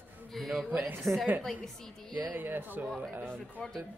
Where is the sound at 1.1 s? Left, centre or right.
Right.